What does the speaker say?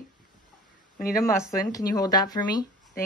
We need a muslin. Can you hold that for me?